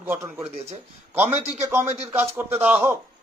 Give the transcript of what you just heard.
গঠন করে দিয়েছে। কমিটিকে কমিটির কাজ করতে দেওয়া হোক।